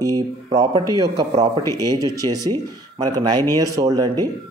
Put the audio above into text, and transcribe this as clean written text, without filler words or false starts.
ఈ ప్రాపర్టీ యొక్క property age వచ్చేసి మనకు 9 ఇయర్స్ ఓల్డ్ అండి.